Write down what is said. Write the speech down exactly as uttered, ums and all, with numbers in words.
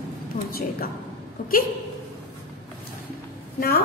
पहुंचेगा। Okay, now.